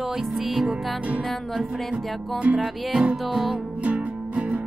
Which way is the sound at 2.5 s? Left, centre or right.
Centre.